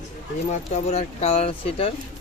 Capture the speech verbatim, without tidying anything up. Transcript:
এই মাত্র আবার এক কালার আছে এটার।